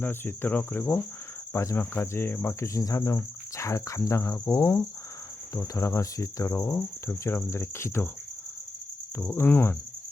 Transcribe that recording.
할 수 있도록, 그리고 마지막까지 맡겨주신 사명 잘 감당하고 또 돌아갈 수 있도록 동역자 여러분들의 기도 또 응원.